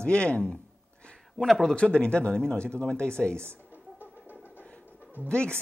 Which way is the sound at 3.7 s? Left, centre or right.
Left.